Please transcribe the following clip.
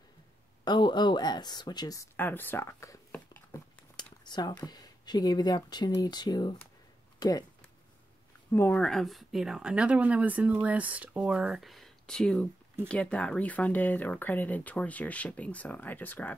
OOS, which is out of stock. So she gave you the opportunity to get more of, you know, another one that was in the list, or to get that refunded or credited towards your shipping. So I just grabbed.